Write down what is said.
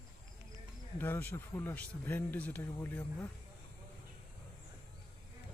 ঢেঁড়সের ফুল আসছে, ভেন্ডি যেটাকে বলি আমরা।